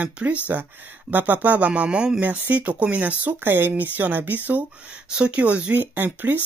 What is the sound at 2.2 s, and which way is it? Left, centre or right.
Speech, right.